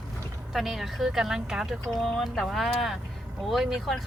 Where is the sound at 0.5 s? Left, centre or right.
Centre.